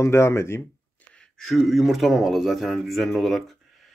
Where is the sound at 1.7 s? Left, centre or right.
Centre.